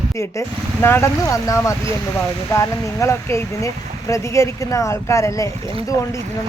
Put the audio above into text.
നിർത്തിയിട്ട് നടന്നു വന്നാൽ മതി എന്ന് പറഞ്ഞു. കാരണം നിങ്ങളൊക്കെ ഇതിന് പ്രതികരിക്കുന്ന ആൾക്കാരല്ലേ, എന്തുകൊണ്ട് ഇതിനൊന്നും